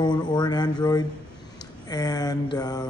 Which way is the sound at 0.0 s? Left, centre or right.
Centre.